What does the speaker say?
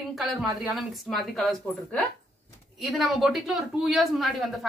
Pink colour மாதிரியான mixed மாதிரி colours போட்டிருக்கு. இது நம்ம பொட்டிக்ல ஒரு 2 இயர்ஸ் முன்னாடி வந்த.